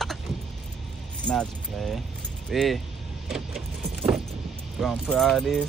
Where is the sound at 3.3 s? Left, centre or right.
Centre.